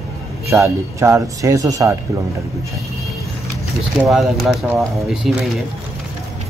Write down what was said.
660 kilometre की ऊंचाई। इसके बाद अगला सवाल इसी में ही है।